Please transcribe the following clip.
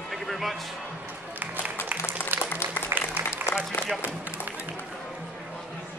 Thank you very much. Ka titia.